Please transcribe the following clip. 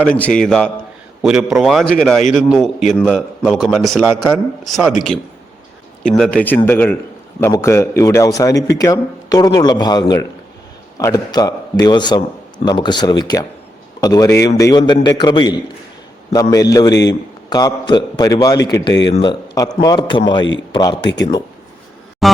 ചെയ്ത ഒരു പ്രവാചകനായിരുന്നു എന്ന് നമുക്ക് മനസ്സിലാക്കാൻ സാധിക്കും. ഇന്നത്തെ ചിന്തകൾ നമുക്ക് ഇവിടെ അവസാനിപ്പിക്കാം. തുടർന്നുള്ള ഭാഗങ്ങൾ അടുത്ത ദിവസം നമുക്ക് ശ്രവിക്കാം. അതുവരെയും ദൈവം തന്റെ കൃപയിൽ നമ്മെ എല്ലാവരെയും കാത്ത് പരിപാലിക്കട്ടെ എന്ന് ആത്മാർത്ഥമായി പ്രാർത്ഥിക്കുന്നു.